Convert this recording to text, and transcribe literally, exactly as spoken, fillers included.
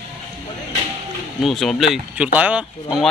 Oh, sumablay. Sure tayo ah. Mang.